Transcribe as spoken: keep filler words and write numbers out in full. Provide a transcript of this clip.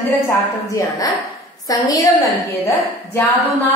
ചാറ്റർജിയാണ്. സംഗീതം നൽകിയത് ജാദുനാഥ്.